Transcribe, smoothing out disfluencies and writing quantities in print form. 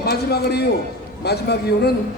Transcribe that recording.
마지막 이유는.